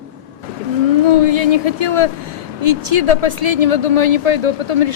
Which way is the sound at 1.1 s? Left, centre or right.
Right.